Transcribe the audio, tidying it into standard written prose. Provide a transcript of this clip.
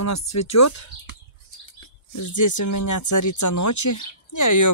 У нас цветет. Здесь у меня царица ночи. Я ее